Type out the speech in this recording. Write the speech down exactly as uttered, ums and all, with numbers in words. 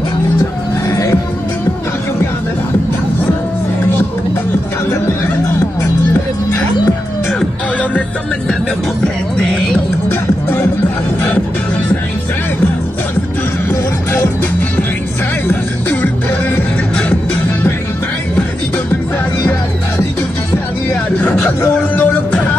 한 걸음 노력.